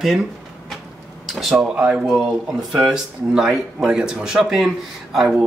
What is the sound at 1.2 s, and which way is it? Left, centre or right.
Speech, centre.